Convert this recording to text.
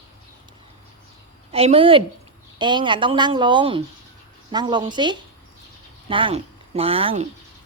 ไอ้มืด เองอ่ะต้องนั่งลง นั่งลงสิ นั่ง นั่ง